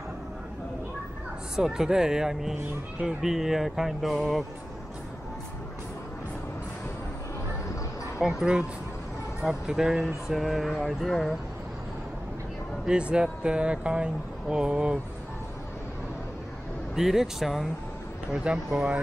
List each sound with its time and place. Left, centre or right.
1.6 s speech: centre
8.2 s speech: centre
12.8 s speech: centre
16.9 s speech: centre
18.3 s speech: centre